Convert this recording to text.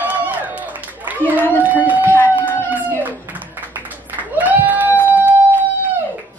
If you haven't heard of Cat Hammond's new.